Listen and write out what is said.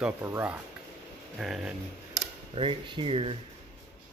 Up a rock, and right here.